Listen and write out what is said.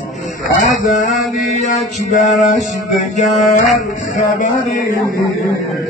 از علی اکبرش دگر خبری نیست.